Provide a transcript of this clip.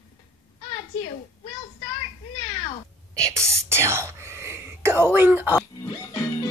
Two. We'll start now. It's still going up.